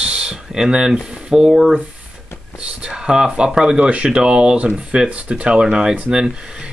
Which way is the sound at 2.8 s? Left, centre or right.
Centre.